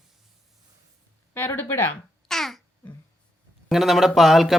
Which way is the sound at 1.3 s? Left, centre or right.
Left.